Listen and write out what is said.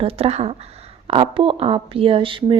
राहा, आपोआप यश मिळेल.